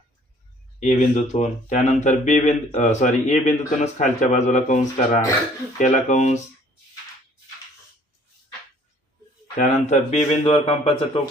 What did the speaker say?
ए बिंदूतून. त्यानंतर बी बिंदू, सॉरी, ए बिंदूतूनच खालच्या बाजूला कंस करा. केला कंस. त्यानंतर बी बिंदूवर कंपाचं टोक.